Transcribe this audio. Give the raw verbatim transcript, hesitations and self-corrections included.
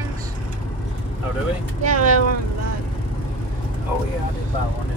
Oh, do we? Yeah, we have one in the back. Oh yeah, I did buy one.